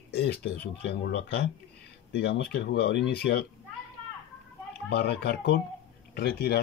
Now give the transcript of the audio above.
Este es un triángulo acá. Digamos que el jugador inicial va a arrancar con retirar.